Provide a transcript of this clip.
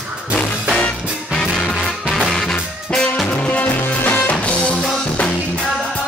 (no speech)